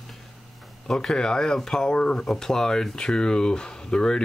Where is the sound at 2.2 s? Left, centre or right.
Centre.